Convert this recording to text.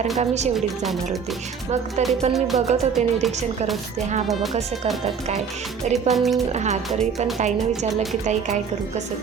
कारण का मी शेवडीत जाणार होते. मग तरी पण मी बघत होते, निरीक्षण करत होते, हां बाबा कसं करतात काय. तरी पण ताईनं विचारलं की ताई काय करू, कसं.